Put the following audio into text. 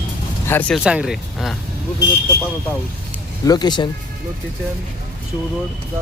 Harshal, सांग रे. हां. Gurudatt paratha house. Location? Location Shiv road.